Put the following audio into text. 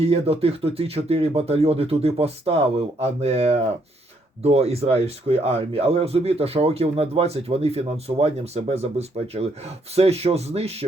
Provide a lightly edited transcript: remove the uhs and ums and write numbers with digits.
Є до тих, хто ці чотири батальйони туди поставив, а не до ізраїльської армії. Але розумієте, що років на 20 вони фінансуванням себе забезпечили. Все, що знищено.